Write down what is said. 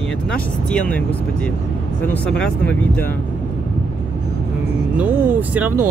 Это наши стены, господи, конусообразного вида. Но все равно.